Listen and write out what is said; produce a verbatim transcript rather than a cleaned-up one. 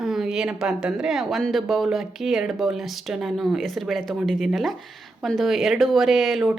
ಏನಪ್ಪ ಅಂತಂದರೆ, ಒಂದು ಬೌಲ್ ಅಕ್ಕಿ ಎರಡು ಬೌಲ್ನಷ್ಟು ನಾನು ಹೆಸ್ರುಬೇಳೆ ತೊಗೊಂಡಿದ್ದೀನಲ್ಲ, ಒಂದು ಎರಡೂವರೆ ಲೋಟ.